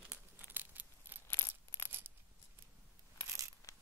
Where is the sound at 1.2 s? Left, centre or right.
Left.